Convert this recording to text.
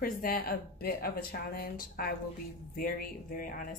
Present a bit of a challenge. I will be very, very honest.